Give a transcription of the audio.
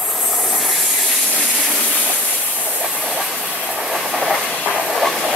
(no speech)